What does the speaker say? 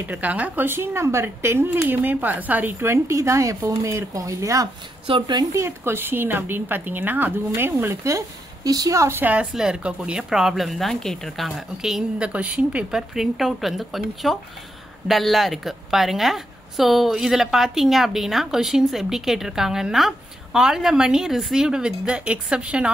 கேட்டிருக்காங்க. Question number 10லேயுமே, sorry, 20 தான் எப்போவுமே இருக்கும் இல்லையா? So 20th question அப்படின்னு பார்த்தீங்கன்னா அதுவுமே உங்களுக்கு இஷ்யூ ஆஃப் ஷேர்ஸில் இருக்கக்கூடிய ப்ராப்ளம் தான் கேட்டிருக்காங்க. ஓகே, இந்த question paper print out வந்து கொஞ்சம் டல்லாக இருக்குது பாருங்கள். ஸோ இதில் பார்த்தீங்க அப்படின்னா கொஷின்ஸ் எப்படி கேட்டிருக்காங்கன்னா, all the money received with the exception.